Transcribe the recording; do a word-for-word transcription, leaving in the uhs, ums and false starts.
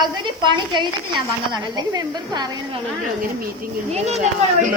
പകുതി പണി ചെയ്തിട്ട് ഞാൻ വന്നതാണ്. അല്ലെങ്കിൽ മെമ്പർ പറയണ വേണമെങ്കിൽ അങ്ങനെ മീറ്റിംഗ്. ഇനി നിങ്ങൾ.